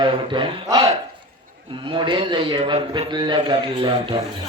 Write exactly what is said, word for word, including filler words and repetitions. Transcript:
ఒకటే మూడేళ్ళు అయ్యే వరకు బిడ్డలే గడ్డలే అంటాను.